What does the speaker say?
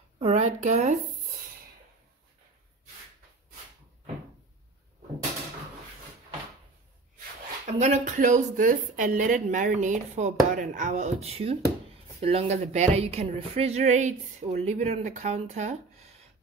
Alright guys, I'm gonna close this and let it marinate for about an hour or two. The longer the better. You can refrigerate or leave it on the counter.